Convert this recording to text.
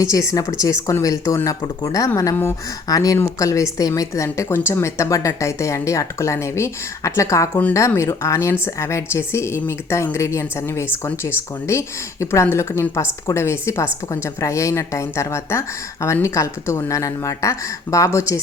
చేసినప్పుడు చేసుకొని వెళ్తూ ఉన్నప్పుడు కూడా మనము ఆనియన్ ముక్కలు వేస్తే ఏమవుతుందంటే కొంచెం మెత్తబడ్డట్టు అవుతాయండి అటుకులు అనేవి. అట్లా కాకుండా మీరు ఆనియన్స్ అవాయిడ్ చేసి ఈ మిగతా ఇంగ్రీడియంట్స్ అన్నీ వేసుకొని చేసుకోండి. ఇప్పుడు అందులోకి నేను పసుపు కూడా వేసి పసుపు కొంచెం ఫ్రై అయినట్టు అయిన తర్వాత అవన్నీ కలుపుతూ ఉన్నాను అనమాట. బాబు వచ్చేసి.